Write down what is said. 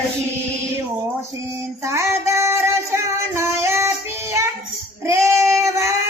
ઓશિંતા દર્શન આપ્યા રેવા.